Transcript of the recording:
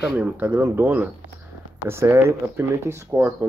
Mesmo, tá grandona. Essa é a pimenta Scorpion.